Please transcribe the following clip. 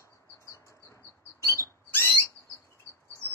(no speech)